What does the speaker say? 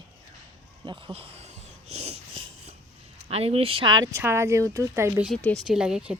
দেখো, আর এগুলি সার ছাড়া যেহেতু, তাই বেশি টেস্টি লাগে খেতে।